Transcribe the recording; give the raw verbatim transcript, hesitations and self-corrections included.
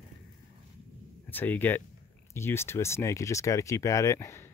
That's how you get used to a snake. You just gotta keep at it.